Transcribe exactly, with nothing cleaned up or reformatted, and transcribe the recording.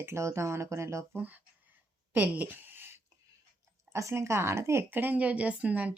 Settle అవుదాం అనుకునే లోపు పెళ్ళి. అసలు ఇంకా ఆడది ఎక్కడ ఎంజాయ్ చేస్తుందంటే.